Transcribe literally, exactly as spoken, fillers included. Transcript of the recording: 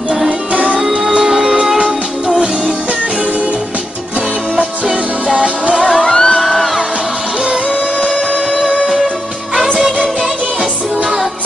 걸까? 우리 둘이 입 맞춘다면 아직은 얘기할 수 없.